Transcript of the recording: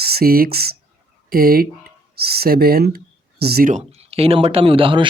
6870। এই নাম্বারটা আমি উদাহরণ।